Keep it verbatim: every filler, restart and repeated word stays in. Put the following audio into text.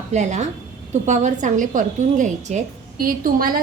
आपल्याला तुपावर चांगले परतून घ्यायचे की तुम्हाला.